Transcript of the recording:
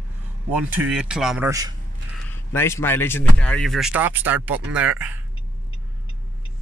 128 kilometers. Nice mileage in the car. You have your stop start button there.